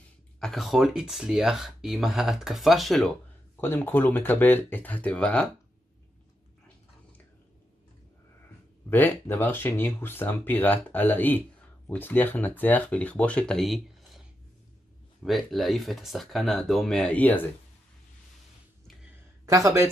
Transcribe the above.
הכחול הצליח עם ההתקפה שלו. קודם כל הוא מקבל את התיבה, ודבר שני הוא שם פיראט על האי. הוא הצליח לנצח ולכבוש את האי ולהעיף את השחקן האדום מהאי הזה. ככה בעצם.